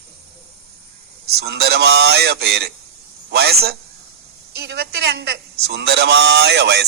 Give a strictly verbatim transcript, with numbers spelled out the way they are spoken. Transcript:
സുന്ദരമായ പേര്. വയസ്സ്? ഇരുപത്തിരണ്ട്. സുന്ദരമായ വയസ്സ്.